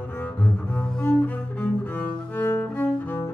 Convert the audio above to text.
(no speech)